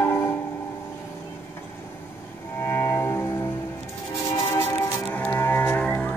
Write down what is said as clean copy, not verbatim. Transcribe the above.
(no speech)